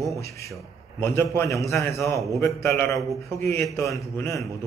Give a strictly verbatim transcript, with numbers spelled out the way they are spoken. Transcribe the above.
오십시오. 먼저 번 영상에서 오백 달러라고 표기했던 부분은 모두